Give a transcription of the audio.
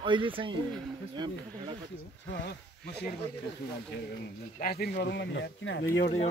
अहिले चाहिँ यहाँ भेडा कति छ? म सेयर गर्दैछु। लास्ट दिन गरौँ न नि यार, किन? एउटा।